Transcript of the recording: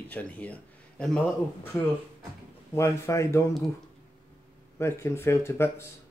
In here, and my little poor Wi-Fi dongle fucking fell to bits.